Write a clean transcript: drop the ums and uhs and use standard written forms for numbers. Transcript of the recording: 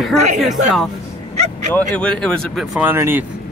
Hurt yourself. No, it was a bit from underneath.